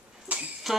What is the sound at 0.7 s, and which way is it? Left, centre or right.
Jingle bell, centre.